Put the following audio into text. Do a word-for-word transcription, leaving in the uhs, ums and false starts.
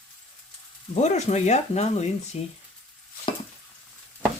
Борошно як на млинці.